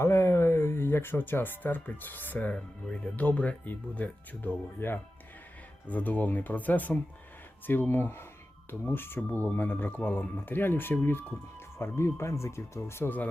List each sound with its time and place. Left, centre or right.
0.0 s speech: left